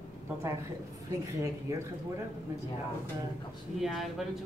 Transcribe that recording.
Dat daar flink gerecreëerd gaat worden. Dat mensen daar ook... Ja, er wordt natuurlijk.